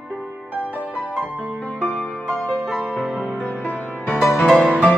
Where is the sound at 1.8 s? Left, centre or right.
Centre.